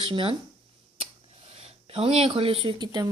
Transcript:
시면 병에 걸릴 수 있기 때문에.